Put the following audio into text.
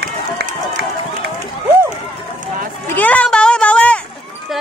Sige lang, bawi, bawi.